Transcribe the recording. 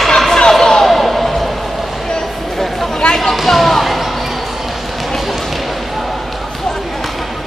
Graj do przodu!